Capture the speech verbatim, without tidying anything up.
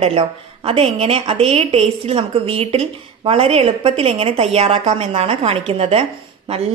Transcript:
ഉണ്ടല്ലോ, അതെങ്ങനെ അതേ ടേസ്റ്റിൽ നമുക്ക് വീട്ടിൽ വളരെ എളുപ്പത്തിൽ എങ്ങനെ തയ്യാറാക്കാം എന്നാണ് കാണിക്കുന്നത്. നല്ല